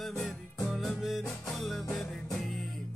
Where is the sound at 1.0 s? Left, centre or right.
Centre.